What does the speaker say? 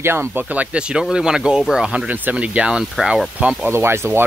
Gallon bucket like this, you don't really want to go over 170 gallon per hour pump, otherwise the water